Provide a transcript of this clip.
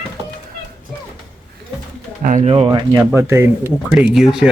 આ જો અહીંયા બધે ઉખડી ગયું છે.